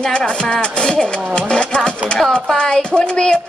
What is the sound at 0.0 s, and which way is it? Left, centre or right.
A woman's voice, left.